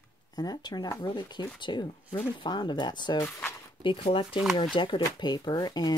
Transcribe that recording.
And that turned out really cute too. Really fond of that. So be collecting your decorative paper.